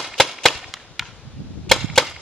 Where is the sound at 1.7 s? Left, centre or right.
Centre.